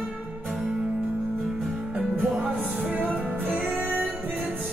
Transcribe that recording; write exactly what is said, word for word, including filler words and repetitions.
And what's filled in.